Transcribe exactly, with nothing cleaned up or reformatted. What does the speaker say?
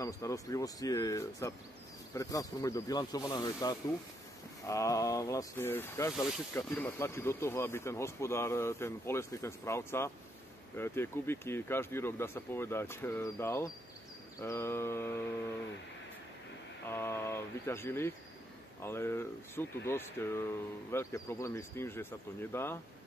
Starostlivosti je, sa pretransformuje do bilancovaného etátu a vlastne každá lesnícka firma tlačí do toho, aby ten hospodár, ten polesný, ten správca, tie kubiky každý rok, dá sa povedať, dal a vyťažil ich, ale sú tu dosť veľké problémy s tým, že sa to nedá.